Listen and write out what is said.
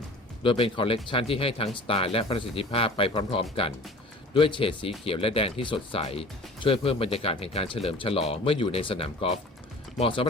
โดยเป็นคอลเลกชันที่ให้ทั้งสไตล์และประสิทธิภาพไปพร้อมๆกัน ด้วยเฉดสีเขียวและแดงที่สดใส ช่วยเพิ่มบรรยากาศแห่งการเฉลิมฉลองเมื่ออยู่ในสนามกอล์ฟเหมาะสำหรับ